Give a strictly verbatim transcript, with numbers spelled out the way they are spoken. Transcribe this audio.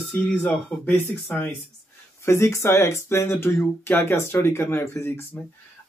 Series of basic sciences. Physics I explained to you क्या क्या study करना है फिजिक्स में।